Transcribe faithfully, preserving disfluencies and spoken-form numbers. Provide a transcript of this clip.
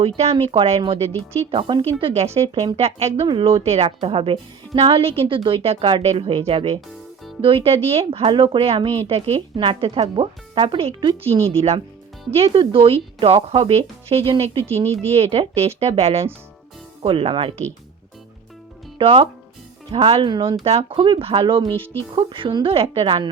দইটা আমি কড়াইয়ের মধ্যে দিচ্ছি, তখন কিন্তু গ্যাসের ফ্লেমটা একদম লোতে রাখতে হবে, নাহলে কিন্তু দইটা কার্ডেল হয়ে যাবে। দইটা দিয়ে ভালো করে আমি এটাকে নাড়তে থাকবো। তারপরে একটু চিনি দিলাম, যেহেতু দই টক হবে সেই জন্য একটু চিনি দিয়ে এটা টেস্টটা ব্যালেন্স করলাম আর কি। টক ঝাল নোনতা খুবই ভালো মিষ্টি খুব সুন্দর একটা রান্না।